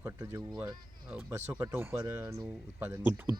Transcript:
કટ્ટો જેવું, 200 કટ્ટો ઉપરનું ઉત્પાદન.